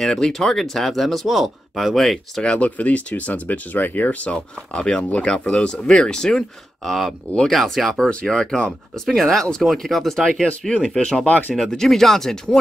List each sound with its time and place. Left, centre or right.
0.0 s speech: centre
2.4 s speech: left; by 8.1 s centre
8.3 s speech: centre
11.2 s speech: left
11.5 s speech: centre